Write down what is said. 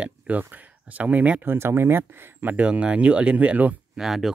Được 60 m, hơn 60 m, mặt đường nhựa liên huyện luôn, là được.